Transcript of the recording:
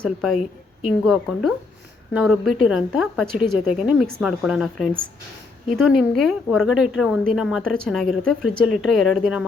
ಸ್ವಲ್ಪ ಇಂಗು ಹಾಕ್ಕೊಂಡು ನಾವು ರುಬ್ಬಿಟ್ಟಿರೋಂಥ ಪಚಡಿ ಜೊತೆಗೇ ಮಿಕ್ಸ್ ಮಾಡ್ಕೊಳ್ಳೋಣ ಫ್ರೆಂಡ್ಸ್. ಇದು ನಿಮಗೆ ಹೊರಗಡೆ ಇಟ್ಟರೆ ಒಂದಿನ ಮಾತ್ರ ಚೆನ್ನಾಗಿರುತ್ತೆ, ಫ್ರಿಜ್ಜಲ್ಲಿ ಇಟ್ಟರೆ 2 ದಿನ.